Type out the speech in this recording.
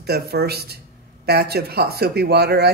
The first batch of hot soapy water I